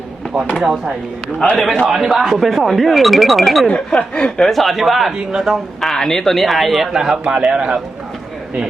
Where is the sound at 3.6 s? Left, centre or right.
Centre.